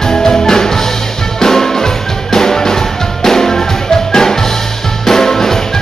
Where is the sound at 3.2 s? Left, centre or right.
Centre.